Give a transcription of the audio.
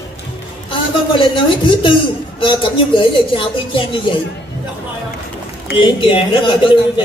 Vâng, và lời nói thứ tư, Cẩm Nhung gửi lời chào y chang như vậy. Tuấn Kiệt rất là có tâm.